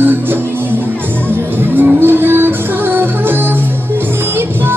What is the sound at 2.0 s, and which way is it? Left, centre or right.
Music, right.